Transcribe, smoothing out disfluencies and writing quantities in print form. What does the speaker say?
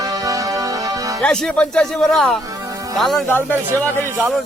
80-85 વરા ઝાલર ઝાલમેર સેવા કરી. ઝાલર.